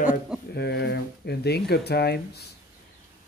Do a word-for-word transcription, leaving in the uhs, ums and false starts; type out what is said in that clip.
Uh, in the Inca times,